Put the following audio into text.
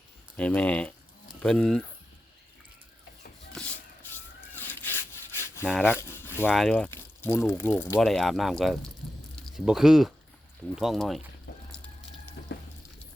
แม่ๆ เพิ่นน่ารักว่าอยู่ว่ามุนอุกลูกบ่ได้อาบน้ำก็สิบ่คือถุงทองน้อย